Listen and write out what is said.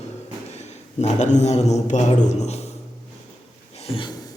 നടന്ന് നടന്ന് ഊപ്പാട് വന്നു.